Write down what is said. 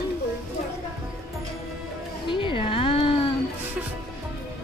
Ram.